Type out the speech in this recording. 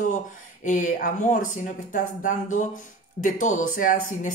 Amor, sino que estás dando de todo. O sea, si